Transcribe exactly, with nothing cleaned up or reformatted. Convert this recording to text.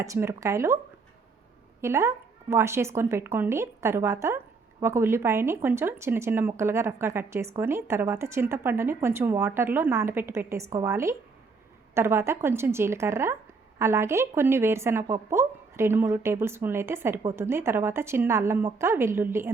పచ్చిమిరపకాయలు ఇలా వాష్ చేసుకొని పెట్టుకోండి. తరువాత ఒక ఉల్లిపాయని కొంచెం చిన్న చిన్న ముక్కలుగా రఫ్గా కట్ చేసుకొని, తర్వాత చింతపండుని కొంచెం వాటర్లో నానబెట్టి పెట్టేసుకోవాలి. తర్వాత కొంచెం జీలకర్ర, అలాగే కొన్ని వేరుశెనగపప్పు రెండు మూడు టేబుల్ స్పూన్లు అయితే సరిపోతుంది. తర్వాత చిన్న అల్లం ముక్క, వెల్లుల్లి.